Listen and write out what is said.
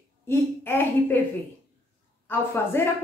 e RPV. Ao fazer a